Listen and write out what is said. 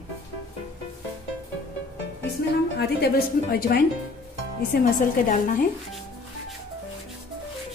इसमें हम आधी टेबलस्पून अजवाइन इसे मसल के डालना है।